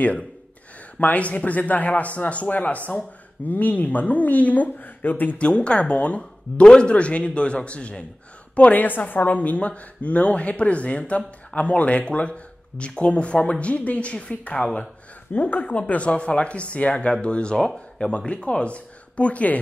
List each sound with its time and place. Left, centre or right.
0.9 s a woman's voice: left
5.4 s a woman's voice: left